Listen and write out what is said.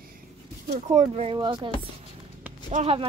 Record very well because I don't have my